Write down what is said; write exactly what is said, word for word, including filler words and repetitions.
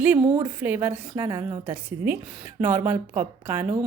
ಇಲ್ಲಿ ಮೂರು ಫ್ಲೇವರ್ಸ್ನ ನಾನು ತರಿಸಿದ್ದೀನಿ, ನಾರ್ಮಲ್ ಪಾಪ್ಕಾರ್ನು.